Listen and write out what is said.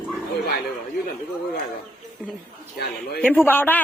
โวยวายเลยวะอยู่นั่นก็โวยวายวะ ย่านละน้อย เห็นผู้บ่าวด้า